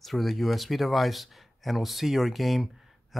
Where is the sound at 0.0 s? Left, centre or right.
Centre.